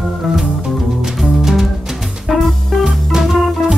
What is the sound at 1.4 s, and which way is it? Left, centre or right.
Music, centre.